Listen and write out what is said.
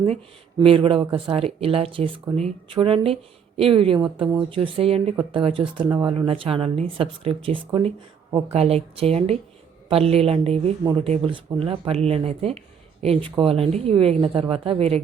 మీరు కూడా ఒకసారి ఇలా చేసుకొని చూడండి. ఈ వీడియో మొత్తము చూసేయండి. కొత్తగా చూస్తున్న వాళ్ళు నా ఛానల్ని సబ్స్క్రైబ్ చేసుకొని ఒక్క లైక్ చేయండి. పల్లీలు అండి ఇవి 3 టేబుల్ స్పూన్ల పల్లీలను అయితే వేయించుకోవాలండి. ఇవి వేగిన తర్వాత వేరే.